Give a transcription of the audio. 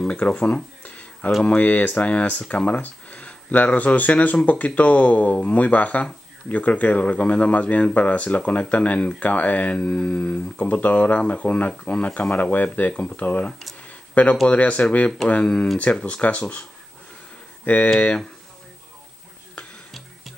Micrófono, algo muy extraño en estas cámaras. La resolución es un poquito muy baja. Yo creo que lo recomiendo más bien para si la conectan en computadora, mejor una cámara web de computadora. Pero podría servir en ciertos casos.